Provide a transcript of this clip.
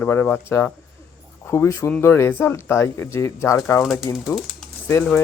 বারের বাচ্চা খুবই সুন্দর রেজাল্ট, তাই যে যার কারণে কিন্তু সেল হয়ে।